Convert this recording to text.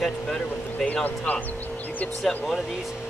Catch better with the bait on top. You could set one of these.